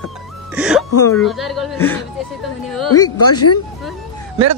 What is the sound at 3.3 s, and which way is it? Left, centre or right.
Speech, left.